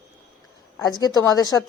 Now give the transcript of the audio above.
আজকে তোমাদের সাথে।